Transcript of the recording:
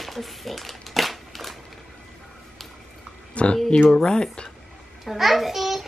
Let's see. Huh. You were right. I love it.